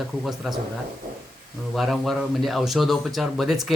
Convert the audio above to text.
खूपच त्रास होता. वारंवार म्हणजे औषधोपचार बरेच केले.